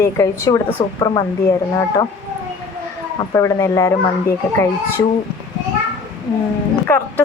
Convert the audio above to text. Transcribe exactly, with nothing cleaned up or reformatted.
കഴിച്ചു. ഇവിടുത്തെ സൂപ്പർ മന്തിയായിരുന്നു കേട്ടോ. അപ്പോൾ ഇവിടുന്ന് എല്ലാവരും മന്തിയൊക്കെ കഴിച്ചു. കറക്റ്റ്.